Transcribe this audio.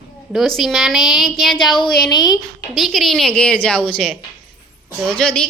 ડોશીમાને ક્યાં જવું? એની દીકરીને ઘેર જવું છે. તો જો.